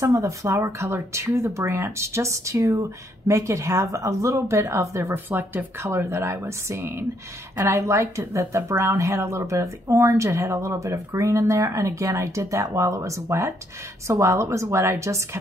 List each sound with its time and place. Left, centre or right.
0.0 s speech: right
5.1 s speech: right
5.9 s speech: right